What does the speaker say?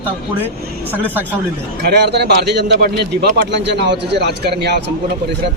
आता पुढे सगळे साक्षावलेले आहे. खऱ्या अर्थाने भारतीय जनता पार्टीने दिबा पाटलांच्या नावाचं जे राजकारण या संपूर्ण परिसरात.